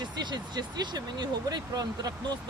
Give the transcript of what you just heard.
Частіше і частіше мені говорять про антракноз.